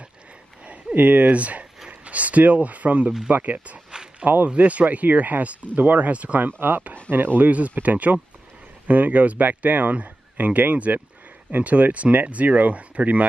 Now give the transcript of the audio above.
Is still from the bucket. All of this right here has, the water has to climb up and it loses potential, and then it goes back down and gains it until it's net zero pretty much.